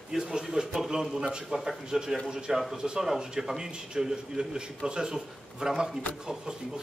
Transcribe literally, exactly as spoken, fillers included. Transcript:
Jest możliwość podglądu na przykład takich rzeczy jak użycia procesora, użycie pamięci czy ilości procesów w ramach niby hostingu.